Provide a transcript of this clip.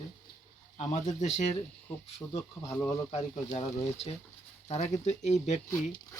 আমাদের দেশের খুব সুদক্ষ ভালো ভালো কারিগর যারা রয়েছে তারা কিন্তু এই ব্যাগটি।